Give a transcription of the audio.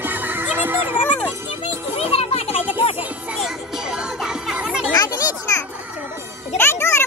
И вы тоже зарабатываете, и вы зарабатываете тоже деньги. Отлично! $5.